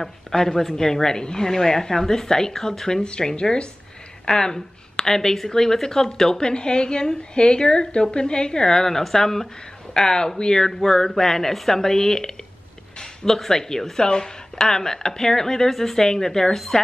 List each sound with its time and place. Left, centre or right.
0.0 s a woman's voice: centre